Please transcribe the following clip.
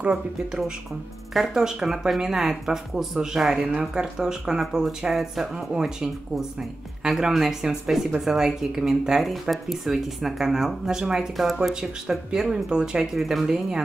Укроп и петрушку. Картошка напоминает по вкусу жареную картошку, она получается очень вкусной. Огромное всем спасибо за лайки и комментарии. Подписывайтесь на канал, нажимайте колокольчик, чтобы первыми получать уведомления.